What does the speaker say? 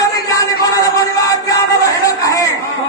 ବିଜ୍ଞାନୀ ବନରେ ବନିବା ଆଜ୍ଞା ଆମର ହେଲ କାହେଁ?